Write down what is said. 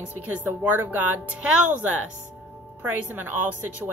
Because the Word of God tells us, praise Him in all situations.